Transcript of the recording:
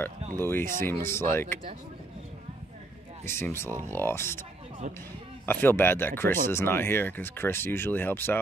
Louis seems like he seems a little lost. I feel bad that Chris is not here because Chris usually helps out.